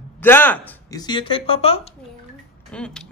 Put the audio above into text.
That. You see your cake, Papa? Yeah.